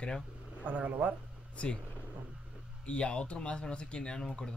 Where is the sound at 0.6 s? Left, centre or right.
Right.